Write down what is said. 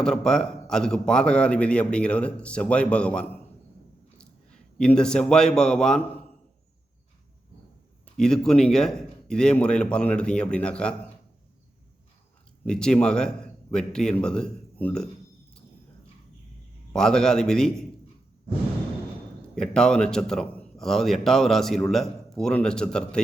அதுக்கு பாதகாதிபதி அப்படிங்கிறவர் செவ்வாய் பகவான். இந்த செவ்வாய் பகவான் இதுக்கும் நீங்கள் இதே முறையில் பலன் எடுத்தீங்க அப்படின்னாக்கா நிச்சயமாக வெற்றி என்பது உண்டு. பாதகாதிபதி எட்டாவது நட்சத்திரம், அதாவது எட்டாவது ராசியில் உள்ள பூர நட்சத்திரத்தை.